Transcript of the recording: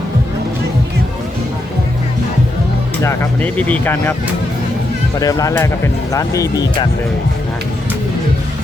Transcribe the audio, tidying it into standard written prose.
ยากครับวันนี้บีบีกันครับ ประเดิมร้านแรกก็เป็นร้านบีบีกันเลยนะ